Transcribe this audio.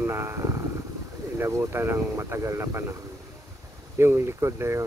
Na inabutan ng matagal na panahon. Yung likod na yun.